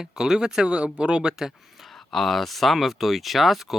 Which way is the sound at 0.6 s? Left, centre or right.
Right.